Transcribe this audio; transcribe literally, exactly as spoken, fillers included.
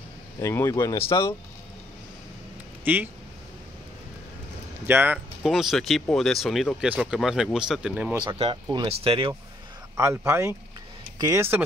En muy buen estado. Y ya con su equipo de sonido, que es lo que más me gusta, tenemos acá un estéreo Alpine, que este me